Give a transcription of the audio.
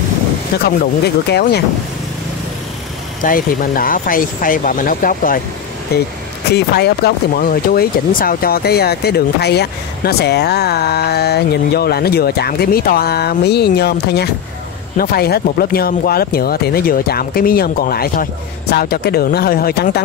Nó không đụng cái cửa kéo nha. Đây thì mình đã phay và mình ốp góc rồi. Thì khi phay ốp góc thì mọi người chú ý chỉnh sao cho cái đường phay á, nó sẽ nhìn vô là nó vừa chạm cái mí to mí nhôm thôi nha. Nó phay hết một lớp nhôm qua lớp nhựa thì nó vừa chạm cái mí nhôm còn lại thôi, sao cho cái đường nó hơi hơi trắng trắng.